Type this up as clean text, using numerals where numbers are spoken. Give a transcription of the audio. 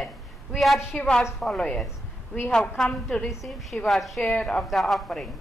We are Shiva's followers. We have come to receive Shiva's share of the offering.